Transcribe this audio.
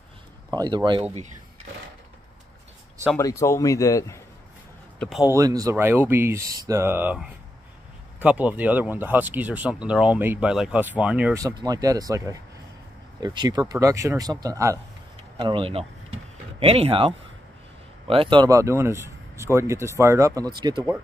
Probably the Ryobi. Somebody told me that the Polands, the Ryobis, the couple of the other ones, the Huskies or something, they're all made by like Husqvarna or something like that. It's like they're cheaper production or something. I don't really know. Anyhow, what I thought about doing is let's go ahead and get this fired up and let's get to work.